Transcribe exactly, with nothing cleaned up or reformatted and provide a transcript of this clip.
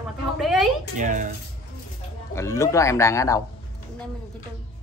Mà tôi không để ý. Dạ. Lúc đó em đang ở đâu? Em đang bên nhà chị Tư.